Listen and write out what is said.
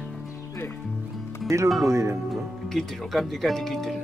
Di lullu dinendu, no? Kitri, kamdi kati kitri.